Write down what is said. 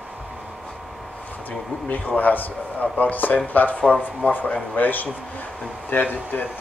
I think Migros has about the same platform, more for innovation, and there.